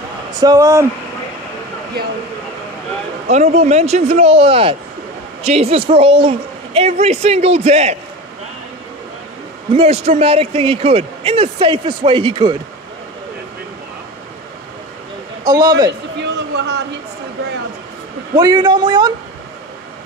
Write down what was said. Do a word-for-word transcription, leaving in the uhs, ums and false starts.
So, um, honorable mentions and all of that. Jesus for all of every single death. The most dramatic thing he could, in the safest way he could. I love it. A few of them were hard hits to the ground. What are you normally on?